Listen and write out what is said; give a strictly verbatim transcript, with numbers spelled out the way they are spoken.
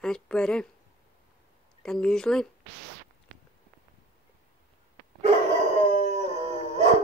And it's brighter than usually.